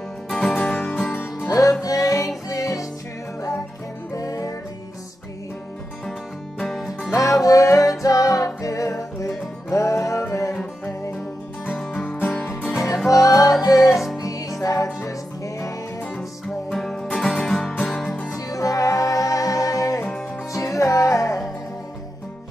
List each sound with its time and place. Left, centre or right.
0.3 s music: centre
1.1 s music: left
1.5 s music: left
4.1 s music: left
6.6 s music: centre
7.1 s music: left
11.9 s music: left
13.1 s music: left
16.6 s music: centre
18.3 s music: left
20.5 s music: left